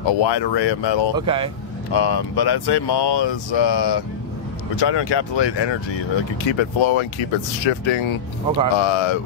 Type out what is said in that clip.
A wide array of metal. Okay. But I'd say Maul is, we try to encapsulate energy. Like, you keep it flowing, keep it shifting. Okay.